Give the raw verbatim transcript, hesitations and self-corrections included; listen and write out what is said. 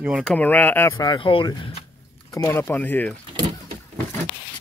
You wanna come around after I hold it? Come on up on the hill.